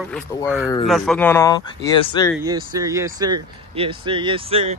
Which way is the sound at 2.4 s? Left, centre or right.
Centre.